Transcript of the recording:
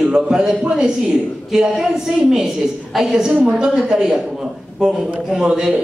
Para después decir que de acá en 6 meses hay que hacer un montón de tareas, como